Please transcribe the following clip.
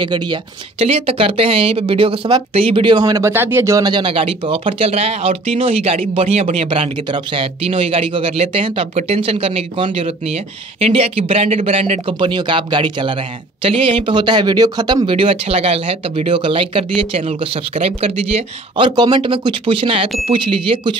गाड़िया। चलिए तो करते हैं यहीं पे वीडियो को समाप्त। तो ये वीडियो में हमने बता दिया जो ना गाड़ी पे ऑफर चल रहा है और तीनों ही गाड़ी बढ़िया बढ़िया ब्रांड की तरफ से है। तीनों ही गाड़ी को अगर लेते हैं तो आपको टेंशन करने की कौन जरूरत नहीं है। इंडिया की ब्रांडेड ब्रांडेड कंपनियों का आप गाड़ी चला रहे हैं। चलिए यहीं पे होता है वीडियो खत्म। वीडियो अच्छा लगा है तो वीडियो को लाइक कर दीजिए, चैनल को सब्सक्राइब कर दीजिए और कमेंट में कुछ पूछना है तो पूछ लीजिए, कुछ।